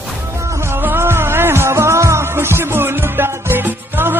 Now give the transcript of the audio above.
हवा हवा खुशबू लुटा दे।